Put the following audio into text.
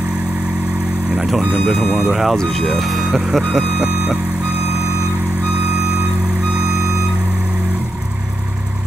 And I don't even live in one of their houses yet.